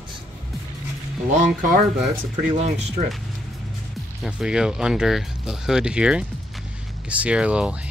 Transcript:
A long car, but it's a pretty long strip. If we go under the hood here, you can see our little